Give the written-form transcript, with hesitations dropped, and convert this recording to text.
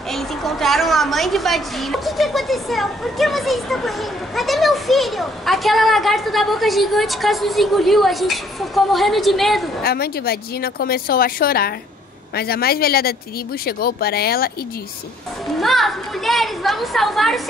Eles encontraram a mãe de Badina. O que que aconteceu? Por que vocês estão correndo? Cadê meu filho? Aquela lagarta da boca gigante quase nos engoliu. A gente ficou morrendo de medo. A mãe de Badina começou a chorar. Mas a mais velha da tribo chegou para ela e disse: Nós, mulheres, vamos salvar o